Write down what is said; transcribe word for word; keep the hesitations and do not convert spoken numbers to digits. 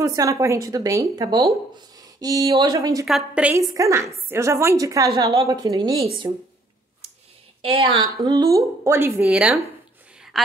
Funciona a corrente do bem, tá bom? E hoje eu vou indicar três canais. Eu já vou indicar já logo aqui no início. É a Lu Oliveira, a